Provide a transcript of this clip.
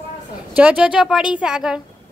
જો જો જો, પડી છે આગળ.